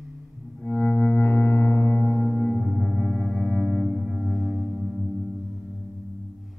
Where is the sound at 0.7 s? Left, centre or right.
Left.